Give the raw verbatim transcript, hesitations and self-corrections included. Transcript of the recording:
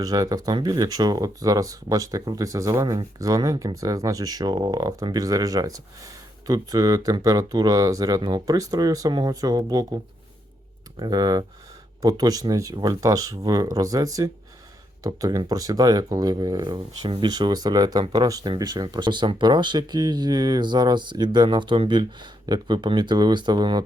Заряджаєте автомобіль. Якщо от зараз, бачите, крутиться зеленень- зелененьким, це значить, що автомобіль заряджається. Тут е, температура зарядного пристрою самого цього блоку, е, поточний вольтаж в розетці. Тобто він просідає, коли ви чим більше ви виставляєте ампераж, тим більше він просідає. Ось ампераж, який зараз іде на автомобіль, як ви помітили, виставлено.